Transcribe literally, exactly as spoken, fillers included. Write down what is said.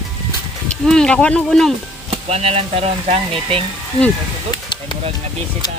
Hmm, kakuha nung unom. Kuha na lang taron sang meeting. Hmm. Kay murag na busy ta.